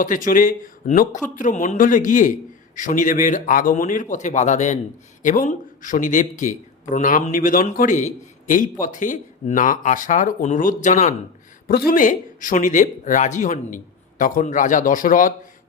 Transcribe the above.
পথে চড়ে নক্ষত্র মণ্ডলে গিয়ে শনিদেবের আগমনের পথে বাধা দেন এবং শনিদেবকে প্রণাম নিবেদন করে এই পথে না আসার অনুরোধ জানান। প্রথমে শনিদেব রাজি হননি। তখন রাজা দশরথ